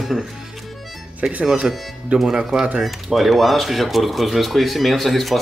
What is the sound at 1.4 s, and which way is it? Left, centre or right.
Speech, right.